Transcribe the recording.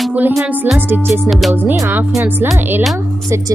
Full హ్యాండ్స్లా stitch చేసిన బ్లౌజ్ని half హ్యాండ్స్లా ఎలా సెట్.